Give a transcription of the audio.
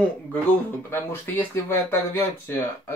Грузу, потому что если вы оторвете